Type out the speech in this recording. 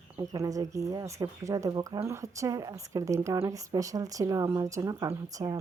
এখানে যে গিয়ে আজকে পুজো দেবো, কারণ হচ্ছে আজকের দিনটা অনেক স্পেশাল ছিল আমার জন্য। কারণ হচ্ছে।